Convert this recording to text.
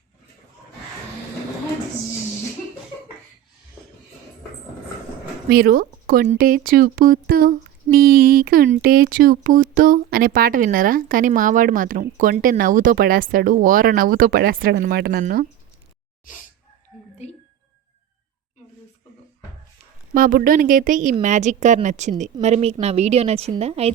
మీరు కొంటె చూపుతో నీ కొంటె చూపుతో అనే పాట విన్నారా? కానీ మావాడు మాత్రం కొంటె నవ్వుతో పడేస్తాడు, ఓర నవ్వుతో పడేస్తాడు అనమాట నన్ను. మా బుడ్డోనికైతే ఈ మ్యాజిక్ కార్ నచ్చింది. మరి మీకు నా వీడియో నచ్చిందా? అయితే.